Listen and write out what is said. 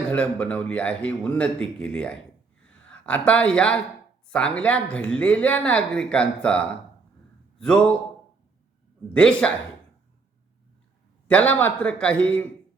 घडण बनवली आहे, उन्नती केली आहे. आता या चांगल्या घडलेल्या नागरिकांचा जो देश आहे त्याला मात्र काही.